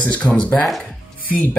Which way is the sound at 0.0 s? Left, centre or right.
Centre.